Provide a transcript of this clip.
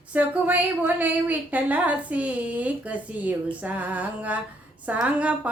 सखुबाई बोले विठ्ठलासी, कशी येऊ सांगा सांगा.